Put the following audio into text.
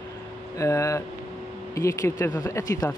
Jekk jekk trid titat.